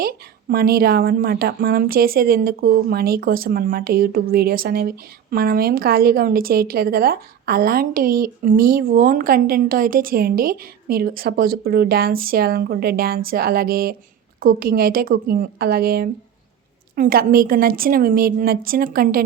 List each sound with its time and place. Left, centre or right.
0.0 s a woman's voice: right